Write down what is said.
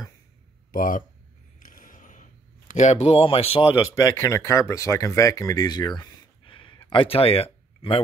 But yeah, I blew all my sawdust back here in the carpet so I can vacuum it easier. I tell you, my